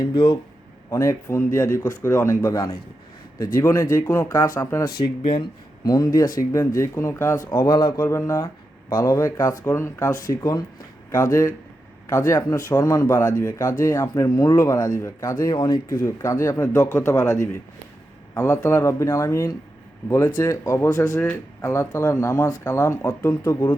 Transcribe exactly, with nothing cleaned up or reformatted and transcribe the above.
এমবিও অনেক ফোন দিয়ে রিকোয়েস্ট করে অনেকভাবে আনাইছে। তো জীবনে যে কোনো কাজ আপনারা শিখবেন, মন দিয়ে শিখবেন, যে কোনো কাজ অবহেলা করবেন না, ভালোভাবে কাজ করুন, কাজ শিখুন। কাজে কাজে আপনার সম্মান বাড়া দিবে, কাজে আপনার মূল্য বাড়া দিবে, কাজে অনেক কিছু, কাজে আপনার দক্ষতা বাড়া দিবে। আল্লাহ তাআলা রব্বিন আলামিন বলেছে, অবশেষে আল্লাহ তাআলার নামাজ কালাম অত্যন্ত গুরুত্ব।